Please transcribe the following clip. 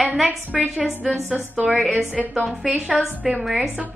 And next purchase dun sa store is itong facial steamer. So,